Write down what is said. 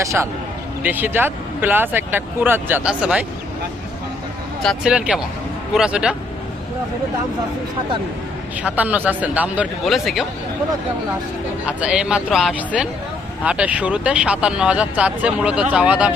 দেশাল দেশি জাত প্লাস একটা কুরাস জাত। আচ্ছা ভাই, চাচ্ছিলেন কেমন কুরাস ওটা? দাম চাচ্ছি 57। 57 চাচ্ছেন। দাম দর কি বলেছে কেউ? আচ্ছা, এই মাত্র আসছেন হাটের শুরুতে, 57,000 চাচ্ছে, মূলত চাওয়া দাম।